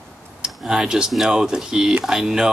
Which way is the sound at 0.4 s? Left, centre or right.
Centre.